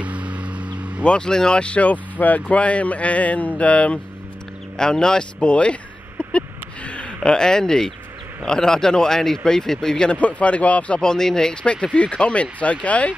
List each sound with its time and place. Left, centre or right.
0.0 s vehicle: right
1.0 s speech: centre
4.7 s a sound: centre
7.3 s speech: centre
10.1 s speech: left
11.1 s speech: centre
11.6 s speech: left